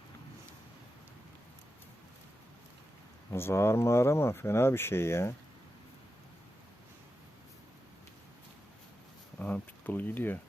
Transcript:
Zar mağar ama fena bir şey ya. Aha, pitbull gidiyor.